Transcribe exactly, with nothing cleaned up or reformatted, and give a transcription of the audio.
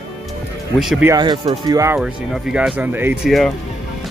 We should be out here for a few hours, you know, if you guys are on the A T L.